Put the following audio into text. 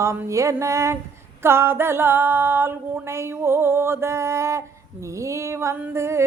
என காதலால் உனை ஓத நீ வந்து.